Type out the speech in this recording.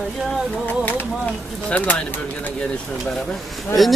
Yar olmaz. Sen de aynı bölgeden geliyorsun beraber.